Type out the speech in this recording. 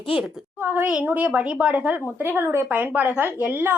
இருக்கு. பொதுவாகவே என்னுடைய வழிபாடுகள், முத்திரைகளுடைய பயன்பாடுகள் எல்லா